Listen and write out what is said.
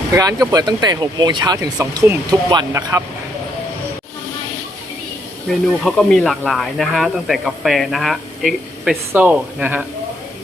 ร้านก็เปิดตั้งแต่ 6 โมงเช้าถึง 2 ทุ่มทุกวันนะครับ เมนูเขาก็มีหลากหลายนะฮะ ตั้งแต่กาแฟนะฮะ เอสเปรสโซ่นะฮะ